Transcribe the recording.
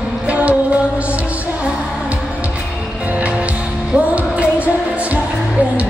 抖落下，我对着墙。